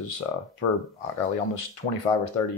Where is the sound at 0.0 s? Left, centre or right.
Left.